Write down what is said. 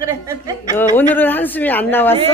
오늘은 한숨이 안 나왔어?